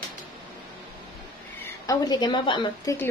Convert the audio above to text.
أول يا جماعة بقى ما بتغلي.